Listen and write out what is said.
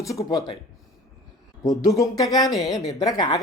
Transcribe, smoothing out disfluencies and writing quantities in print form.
మూసుకుపోతాయి. పొద్దుగుంకగానే నిద్రకు.